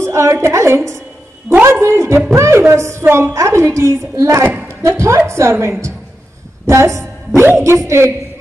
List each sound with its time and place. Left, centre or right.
0.0 s a woman's voice: right